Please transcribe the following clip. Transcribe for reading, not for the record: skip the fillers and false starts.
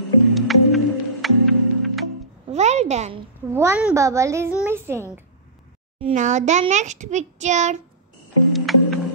Well done. One bubble is missing. Now the next picture.